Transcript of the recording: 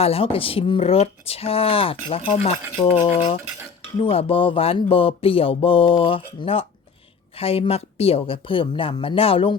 แล้วเฮาก็ชิมรสชาติว่าเฮามักบ่ นัวบ่ หวานบ่ เปรี้ยวบ่เนาะ ใครมักเปรี้ยวก็เพิ่มน้ำมะนาวลง